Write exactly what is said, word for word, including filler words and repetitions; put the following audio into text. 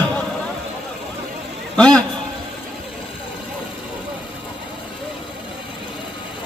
Ha?